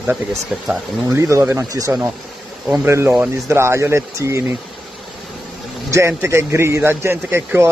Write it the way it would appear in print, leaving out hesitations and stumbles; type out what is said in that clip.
Guardate che spettacolo, un lido dove non ci sono ombrelloni, sdraio, lettini, gente che grida, gente che corre.